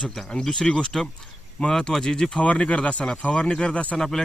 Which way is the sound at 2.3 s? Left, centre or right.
Left.